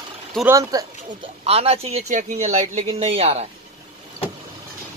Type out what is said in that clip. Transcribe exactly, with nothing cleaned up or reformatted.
तुरंत आना चाहिए check engine light, लेकिन नहीं आ रहा है।